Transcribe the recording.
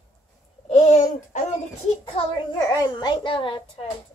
And I'm going to keep coloring her. I might not have time to.